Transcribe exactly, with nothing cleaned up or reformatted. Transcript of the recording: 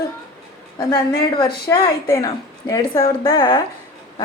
ಒಂದು ಹನ್ನೆರಡು ವರ್ಷ ಆಯ್ತೇನೋ, ಎರಡು ಸಾವಿರದ.